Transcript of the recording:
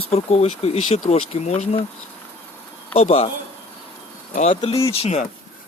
З парковочкою. І ще трошки можна. Опа! Отлично!